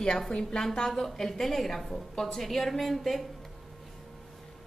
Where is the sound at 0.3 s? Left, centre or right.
Left.